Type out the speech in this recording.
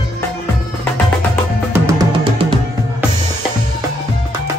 (no speech)